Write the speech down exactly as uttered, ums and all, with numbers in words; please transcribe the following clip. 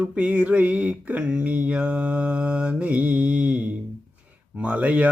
பிறை கண்ணியானை மலையா.